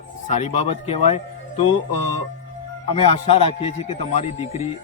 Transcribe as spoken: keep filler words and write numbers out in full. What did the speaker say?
સારી બાબત કહેવાય. તો અ, અમે આશા રાખીએ છીએ કે તમારી દીકરી.